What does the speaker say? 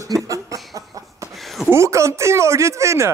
Hoe kan Timo dit winnen?